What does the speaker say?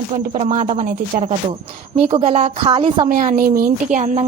ప్రమాదం అనేది జరగదు. మీకు గల ఖాళీ సమయాన్ని మీ ఇంటికి అందంగా.